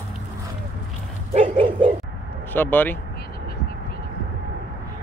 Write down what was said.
What's up, buddy?